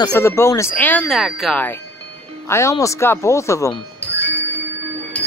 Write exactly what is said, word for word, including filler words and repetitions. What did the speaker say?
For the bonus and that guy. I almost got both of them.